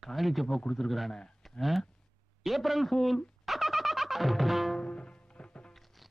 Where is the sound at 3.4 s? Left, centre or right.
Centre.